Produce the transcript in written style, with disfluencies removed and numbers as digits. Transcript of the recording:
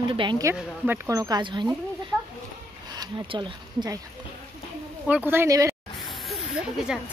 ব্যাংকে, বাট কোনো কাজ হয়নি। আর চলো যাই, ওর কোথায় নেবে যাচ্ছে।